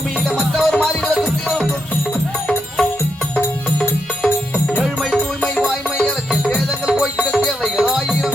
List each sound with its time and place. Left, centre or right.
0.5 s music: centre
3.3 s music: centre
7.3 s music: centre